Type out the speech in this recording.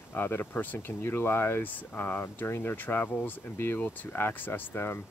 that a person can utilize during their travels and be able to access them.